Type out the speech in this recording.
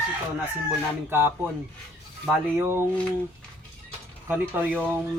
Ito na symbol namin kahapon. Bali yung kanito yung